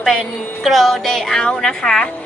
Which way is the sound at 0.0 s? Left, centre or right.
Centre.